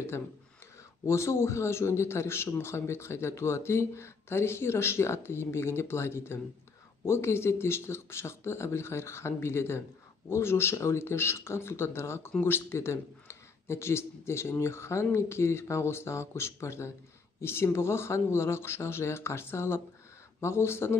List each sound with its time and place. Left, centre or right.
1.0 s a man's voice: left